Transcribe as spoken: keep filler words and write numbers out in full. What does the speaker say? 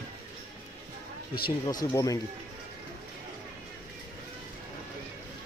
Asian grocery બહુ મહેંગી.